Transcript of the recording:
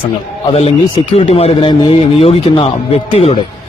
അതല്ലെങ്കിൽ സെക്യൂരിറ്റിമാർ ഇതിനായി നിയോഗിക്കുന്ന വ്യക്തികളുടെ